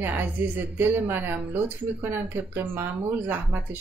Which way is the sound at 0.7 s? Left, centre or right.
Right.